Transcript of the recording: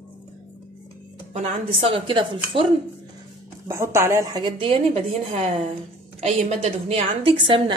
وأنا عندي صاجه كده في الفرن بحط عليها الحاجات دي، يعني بدهنها اي مادة دهنية عندك، سمنه.